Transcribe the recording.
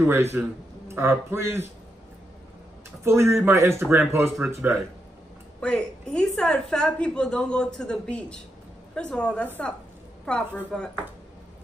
Situation. Please fully read my Instagram post for today. Wait, he said fat people don't go to the beach. First of all, that's not proper, but.